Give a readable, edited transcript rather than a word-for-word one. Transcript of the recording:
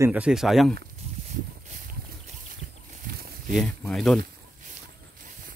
Kasi sayang. Sige mga idol.